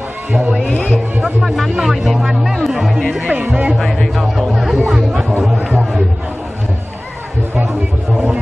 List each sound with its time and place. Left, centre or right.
1.4 s speech: centre
3.4 s speech: right
3.8 s music: centre
5.4 s chatter: centre